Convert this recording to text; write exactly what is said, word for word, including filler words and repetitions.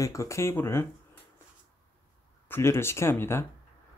그 케이블을 분리를 시켜야 합니다.